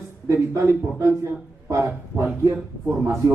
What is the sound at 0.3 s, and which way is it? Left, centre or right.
A man's voice, right.